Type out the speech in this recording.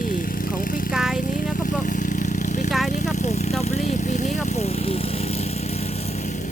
ของปีกายนี้นะก็ปลูก ปีกายนี้ก็ปลูกสตรอเบอรี่ปีนี้ก็ปลูกอีก